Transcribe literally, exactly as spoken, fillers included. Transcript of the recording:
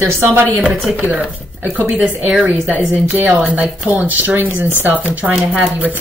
There's somebody in particular. It could be this Aries that is in jail and like pulling strings and stuff and trying to have you.